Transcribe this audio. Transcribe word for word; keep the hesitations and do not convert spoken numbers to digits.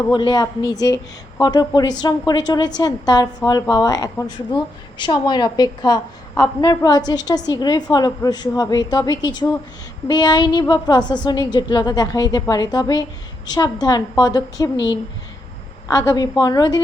বললে আপনি যে কঠোর পরিশ্রম করে চলেছেন তার ফল পাওয়া এখন শুধু সময়ের অপেক্ষা। আপনার প্রচেষ্টা শীঘ্রই ফলপ্রসূ হবে, তবে কিছু বেআইনি বা প্রশাসনিক জটিলতা দেখা দিতে পারে, তবে সাবধান পদক্ষেপ নিন। আগামী পনেরো দিন।